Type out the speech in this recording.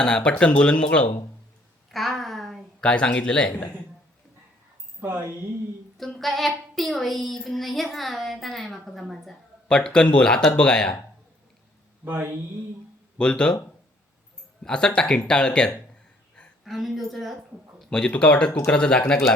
ना, पटकन बोलून मोकळा हो. काय? काय सांगितलेलं आहे एकदा. बाई. तुमका ॲक्टिंग होई पण नाही आता नाही माका जमाचा. पटकन बोल, हातात बघा या. बाई. बोलतो असं टाकीन टाळक्यात. आणून देतो. म्हणजे तुका वाटत कुकराचा झाकणाक लाग.